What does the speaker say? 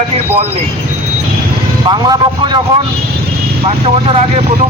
বল নেই। বাংলা পক্ষ যখন 5-6 বছর আগে প্রথম।